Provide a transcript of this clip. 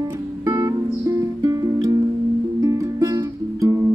(no speech)